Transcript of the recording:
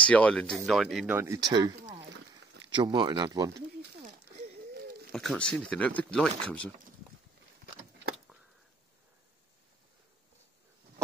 Island in 1992. John Martin had one. I can't see anything. I hope the light comes on.